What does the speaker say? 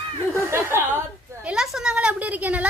எல்லாம் சொன்னாங்களே, எப்படி இருக்கேன்? நல்லா.